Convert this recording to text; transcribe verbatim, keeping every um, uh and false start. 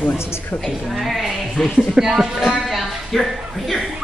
Wants his cookie All right. Down, jump. Here, right here.